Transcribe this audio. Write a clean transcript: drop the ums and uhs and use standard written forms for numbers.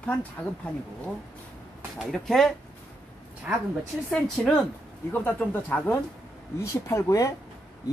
판 작은 판이고, 자, 이렇게 작은 거 7cm는 이거보다 좀 더 작은 28구에.